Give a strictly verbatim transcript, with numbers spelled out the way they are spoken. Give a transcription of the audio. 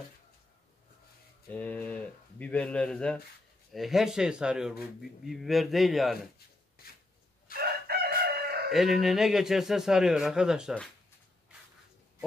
E, biberleri de e, her şey sarıyor bu. Bir biber değil yani. Eline ne geçerse sarıyor arkadaşlar.